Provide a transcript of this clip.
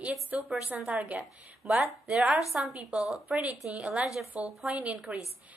Its 2% target, but there are some people predicting a larger full point increase.